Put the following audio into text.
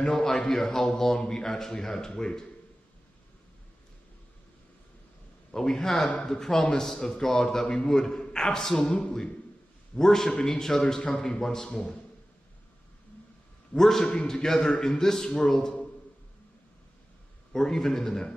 No idea how long we actually had to wait. But we had the promise of God that we would absolutely worship in each other's company once more. Worshiping together in this world or even in the next.